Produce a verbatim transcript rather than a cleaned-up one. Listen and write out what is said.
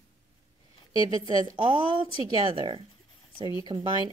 If it says all together, so if you combine